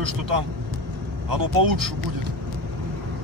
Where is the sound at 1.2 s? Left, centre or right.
Right.